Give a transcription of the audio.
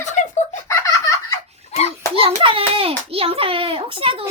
이 영상을 혹시라도.